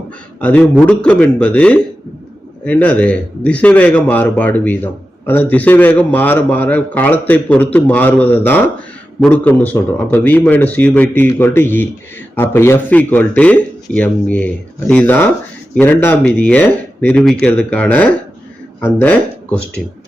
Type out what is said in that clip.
அதுவே முடுக்கம் என்பது என்னது? திசைவேக மாறுபாடு வீதம். அதாவது திசைவேகம் மாற மாற காலத்தை பொறுத்து மாறுவதை தான் முடுக்கம்னு சொல்கிறோம். அப்போ V minus U by T equal to E. அப்போ F equal to MA. இதுதான் இரண்டாம் விதியை நிரூபிக்கிறதுக்கான அந்த கொஸ்டின்.